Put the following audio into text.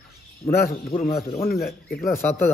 مناسب، پورا مناسب۔ اوہنے اک لکھ 7,000۔